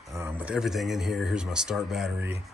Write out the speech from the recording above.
With everything in here, here's my start battery.